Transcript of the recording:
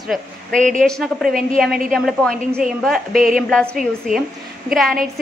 റേഡിയേഷനൊക്കെ prevent ചെയ്യാൻ വേണ്ടിയിട്ട് നമ്മൾ പോയിന്റിങ് ചെയ്യുമ്പോൾ barium plaster use ചെയ്യും. ഗ്രാനൈറ്റ്സ്.